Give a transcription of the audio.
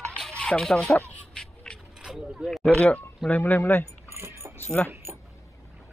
Mantap, mantap, mantap. Yuk, yuk, mulai, mulai, mulai. Bismillah.